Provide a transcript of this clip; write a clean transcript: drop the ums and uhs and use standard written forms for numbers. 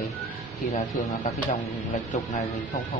Thì là thường là các cái dòng lệch trục này mình không.